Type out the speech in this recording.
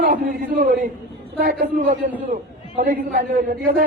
রাজনীতি কিছু ন গরি। শুধু একটা স্লোগান দিয়ুম শুধু। অনেক কিছু মাইনে পারিবা, ঠিক আছে?